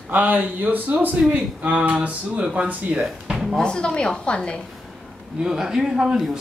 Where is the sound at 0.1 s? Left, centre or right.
Right.